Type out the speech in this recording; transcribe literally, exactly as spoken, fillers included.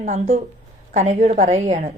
നന്ദു കനകയോട് പറയുകയാണ്.